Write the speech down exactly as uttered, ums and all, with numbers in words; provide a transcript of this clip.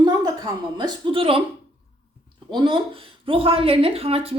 Da kalmamış. Bu durum onun ruh hallerinin hakim.